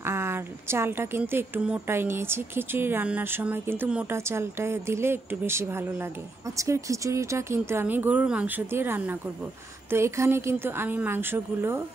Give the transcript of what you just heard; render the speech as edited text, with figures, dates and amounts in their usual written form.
আর চালটা কিন্তু একটু মোটাই নিয়েছি। খিচুড়ি রান্নার সময় কিন্তু মোটা চালটা দিলে একটু বেশি ভালো লাগে। আজকের খিচুড়িটা কিন্তু আমি গরুর মাংস দিয়ে রান্না করব। তো এখানে কিন্তু আমি মাংসগুলো